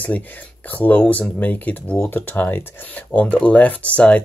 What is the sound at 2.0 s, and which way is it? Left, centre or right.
Speech, left.